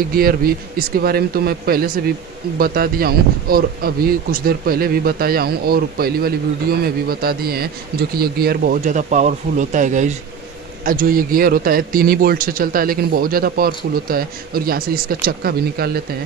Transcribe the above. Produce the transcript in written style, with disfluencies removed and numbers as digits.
Gear भी इसके बारे में तो मैं पहले से भी बता दिया हूँ और अभी कुछ देर पहले भी बताया हूँ और पहली वाली वीडियो में भी बता दिए हैं, जो कि ये गियर बहुत ज़्यादा पावरफुल होता है गाइज। जो ये गियर होता है 3 ही बोल्ट से चलता है, लेकिन बहुत ज़्यादा पावरफुल होता है। और यहाँ से इसका चक्का भी निकाल लेते हैं।